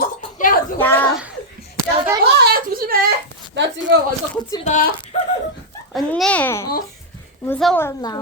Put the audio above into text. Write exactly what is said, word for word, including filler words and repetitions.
야, 누구야? 야, 야, 나, 어, 야, 조심해. 나 지금 완전 거칠다. 언니 어. 무서워 나.